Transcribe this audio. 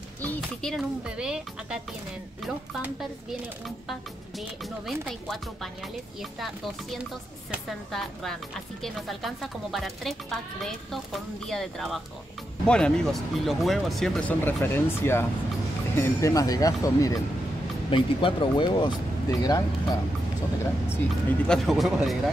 Y si tienen un bebé, acá tienen los Pampers, viene un pack de 94 pañales y está 260 rand. Así que nos alcanza como para 3 packs de estos con un día de trabajo. Bueno amigos, y los huevos siempre son referencia en temas de gasto. Miren, 24 huevos de granja. ¿Son de granja? Sí, 24 huevos de granja.